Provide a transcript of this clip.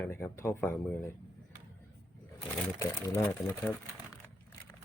เลยครับเท่าฝ่ามือเลย เดี๋ยวเรามาแกะดูรากกันนะครับ